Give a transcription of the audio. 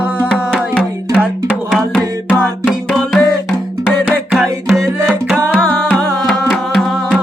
রাত পোহালে পাখি বলে, দে রে খাই, দে রে খাই।